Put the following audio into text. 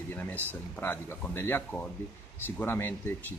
Viene messa in pratica con degli accordi, sicuramente ci